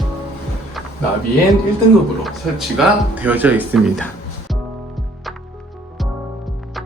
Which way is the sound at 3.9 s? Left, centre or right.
Centre.